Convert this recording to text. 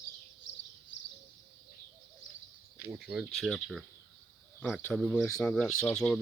Uçma şey yapıyor. Ha tabii bu esnada sağa sola.